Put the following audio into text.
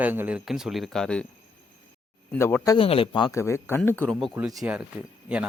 ஒட்டகங்கள் இருக்குன்னு சொல்லியிருக்காரு. இந்த ஒட்டகங்களை பார்க்கவே கண்ணுக்கு ரொம்ப குளிர்ச்சியாக இருக்குது. ஏன்னா.